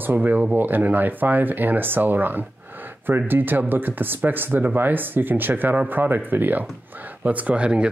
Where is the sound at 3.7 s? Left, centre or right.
Right.